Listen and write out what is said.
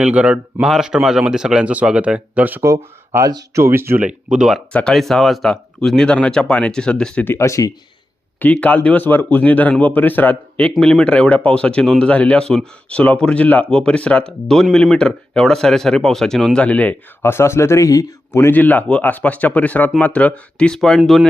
सुनील गरड, महाराष्ट्र माझामध्ये सगळ्यांचं स्वागत आहे. दर्शको, आज 24 जुलै बुधवार सकाळी 6 वाजता उजनी धरणाच्या पाण्याची सद्यस्थिती अशी की काल दिवसभर उजनी धरण व परिसरात 1 मिलीमीटर एवढ्या पावसाची नोंद झालेली असून सोलापूर जिल्हा व परिसरात 2 मिलीमीटर एवढा सरासरी पावसाची नोंद झालेली आहे. असं असलं तरीही पुणे जिल्हा व आसपासच्या परिसरात मात्र 30.2.